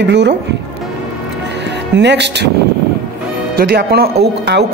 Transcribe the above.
ବ୍ଲୁର। Next ଯଦି ଆପଣ ଆଉ।